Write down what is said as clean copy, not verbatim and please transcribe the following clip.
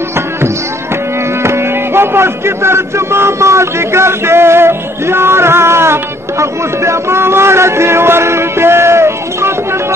واپس کی ترجمه مازدیګر دی یارا، اغوستی ما واړه زیور دی.